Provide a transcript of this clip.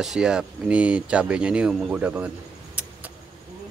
Siap. Ini cabenya ini menggoda banget.